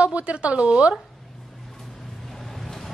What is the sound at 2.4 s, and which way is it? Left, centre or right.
Vehicle, centre.